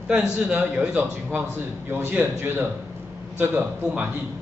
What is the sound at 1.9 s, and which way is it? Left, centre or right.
A man's voice, right.